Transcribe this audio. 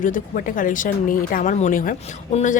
জুডিওতে খুব একটা কালেকশান নেই, এটা আমার মনে হয়। অন্য।